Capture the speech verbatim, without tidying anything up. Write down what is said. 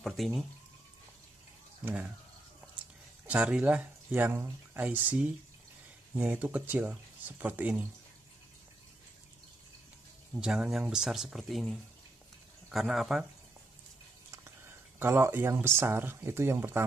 Seperti ini. Nah, carilah yang I C-nya itu kecil seperti ini. Jangan yang besar seperti ini. Karena apa? Kalau yang besar itu yang pertama.